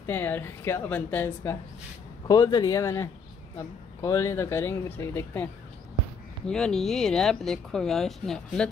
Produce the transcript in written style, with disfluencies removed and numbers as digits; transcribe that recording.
देखते हैं यार क्या बनता है इसका। खोल तो लिया मैंने, अब खोल लिया तो करेंगे फिर सही, देखते हैं यार। ये रैप देखो यार, इसने हालत।